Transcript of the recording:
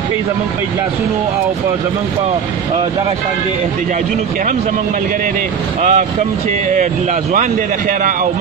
کوي زمونږ په اجلاسونو او په زمونږ په دغه شان دي احتجاجونو کې هم زمونږ ملګری دی، کوم چې لا ځوان دی د خیره او.